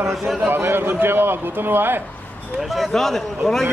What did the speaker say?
Xwedê yardımcı baba, gotin waye. Hadi, kolay.